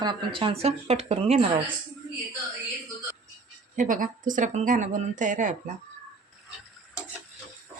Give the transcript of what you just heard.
पण आपण छानसं कट करून घेणार आहोत. हे बघा, दुसरा पण घाणा बनवून तयार आहे आपला.